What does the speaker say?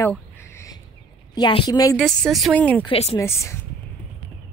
No. Yeah, he made this a swing in Christmas.